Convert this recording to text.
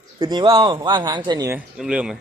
คือนี่ว่าว่างหางใช่นี่ไหมเริ่มๆไหม